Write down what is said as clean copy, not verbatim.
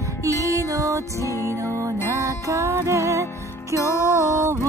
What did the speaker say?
命の中で今日。